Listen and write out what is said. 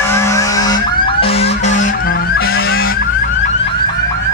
(no speech)